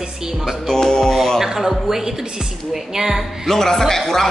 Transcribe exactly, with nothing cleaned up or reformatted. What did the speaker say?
Sisi maksudnya. Betul. Gitu. Nah, kalau gue itu di sisi gue nya Lo ngerasa kayak kurang.